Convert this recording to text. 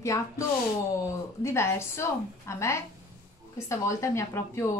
Piatto diverso, a me questa volta mi ha proprio